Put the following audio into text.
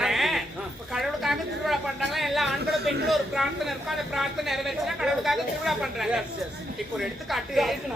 இப்ப கடவுளுக்காக திருவிழா பண்றாங்களா? எல்லா ஆண்களும் பெண்களும் ஒரு பிரார்த்தனை இருக்கும். அந்த பிரார்த்தனை நிறைவேறிச்சுன்னா கடவுளுக்காக திருவிழா பண்றாங்க. இப்போ ஒரு எடுத்துக்காட்டு.